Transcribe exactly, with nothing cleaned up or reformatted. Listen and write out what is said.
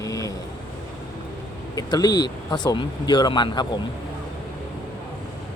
นี่ อิตาลีผสมเยอรมันครับผม